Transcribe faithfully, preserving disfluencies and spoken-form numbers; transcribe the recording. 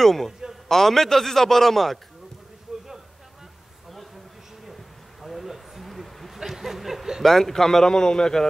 Mu? Ahmet Aziz Abaramak. Ben kameraman olmaya karar